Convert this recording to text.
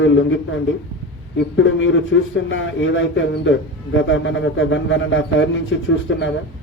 లొంగిపోండి. ఇప్పుడు మీరు చూస్తున్న ఏదైతే ఉందో గత మనం ఒక 1-1.5 అవర్ నుంచి చూస్తున్నామో.